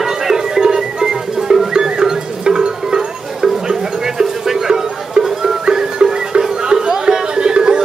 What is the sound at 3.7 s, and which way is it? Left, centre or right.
Music, centre.